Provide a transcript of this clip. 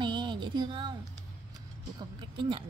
Nè, dễ thương không? Còn cái nhẫn.